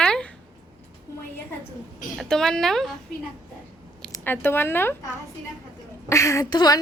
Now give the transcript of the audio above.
আর হুমাইয়া খাতুন। তোমার নাম? আফরিন আক্তার। আর তোমার নাম? তাহসিনা খাতুন। তোমার।